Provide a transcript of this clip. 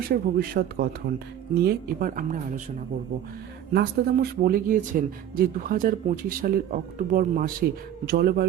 ভবিষ্যৎ কথন নিয়ে এবার আমরা আলোচনা করব। নাস্ত্রাদামুস বলে গিয়েছেন যে 2025 সালের অক্টোবর মাসে জলবায়ু।